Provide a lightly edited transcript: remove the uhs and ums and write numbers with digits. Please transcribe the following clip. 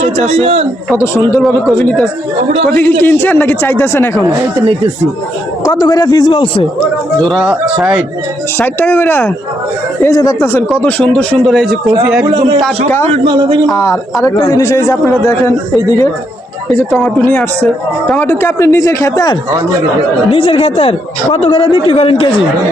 আছে, কত সুন্দরভাবে কফি নিতেছে। কফি কি কিনছেন নাকি চাইতেছেন এখন? এই তো নিতেছি। কত করে পিস বলছে? জোড়া 60। 60 টাকা করে। এই যে দেখতেছেন কত সুন্দর সুন্দর এই যে কফি, একদম টাটকা। আর আরেকটা জিনিস, এই যে আপনারা দেখেন এইদিকে এই যে টমেটো নিয়ে আসছে। টমেটো কি আপনি নিজের খেতের? নিজের খেতের। কত করে বিক্রি করেন কেজি?